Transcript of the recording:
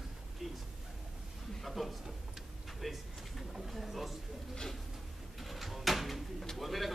15, 14, 13, 12, 11. Volver a.